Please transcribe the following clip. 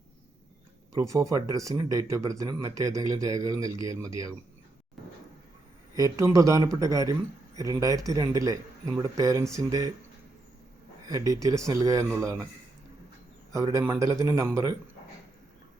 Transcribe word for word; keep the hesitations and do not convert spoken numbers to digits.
Proof of അഡ്രസ്സിനും date of ബർത്തിനും മറ്റേതെങ്കിലും രേഖകൾ നൽകിയാൽ മതിയാകും. ഏറ്റവും പ്രധാനപ്പെട്ട കാര്യം രണ്ടായിരത്തി രണ്ടിലെ നമ്മുടെ പേരൻസിന്റെ ഡീറ്റെയിൽസ് നൽകുക എന്നുള്ളതാണ്. അവരുടെ മണ്ഡലത്തിന്റെ നമ്പർ.